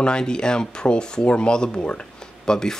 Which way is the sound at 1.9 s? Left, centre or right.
Left.